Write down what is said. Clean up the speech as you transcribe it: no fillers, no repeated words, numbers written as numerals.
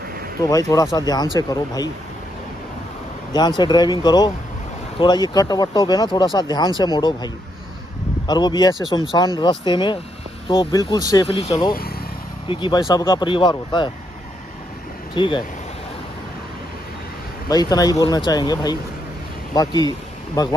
तो भाई थोड़ा सा ध्यान से करो भाई, ध्यान से ड्राइविंग करो, थोड़ा ये कट वट्टों पे ना थोड़ा सा ध्यान से मोड़ो भाई, और वो भी ऐसे सुनसान रास्ते में तो बिल्कुल सेफली चलो, क्योंकि भाई सबका परिवार होता है। ठीक है भाई, इतना ही बोलना चाहेंगे भाई, बाकी भगवान।